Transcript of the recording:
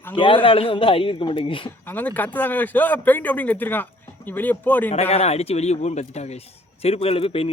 கேரளாலேருந்து வந்து அறிவு இருக்க மாட்டேங்குது. அங்கே வந்து கத்துதாங்க, பெயிண்ட் அப்படின்னு கத்திருக்கான். நீ வெளியே போ அப்படின்னு. கடைக்காரன் அடிச்சு வெளியே போன்னு பத்திட்டாங்க. செருப்புகளில் போய் பெயிண்ட்.